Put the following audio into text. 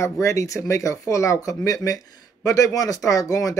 Ready to make a full-out commitment, but they want to start going